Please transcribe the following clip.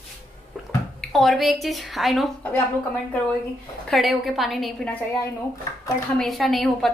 और भी एक चीज़, I know अभी आप लोग कमेंट करोगे कि खड़े होके पानी नहीं पीना चाहिए, I know, but हमेशा नहीं हो पाता।